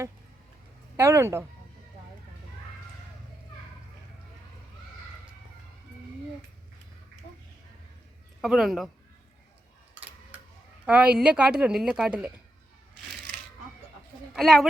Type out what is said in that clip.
അവിടെ ഉണ്ടോ? അവിടെ ഉണ്ടോ? ആ ഇല്ല, കാട്ടിലുണ്ട്. ഇല്ല, കാട്ടിൽ. അല്ല, അവിടെ.